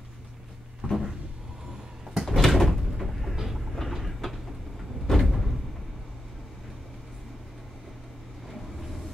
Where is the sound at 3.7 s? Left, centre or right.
Centre.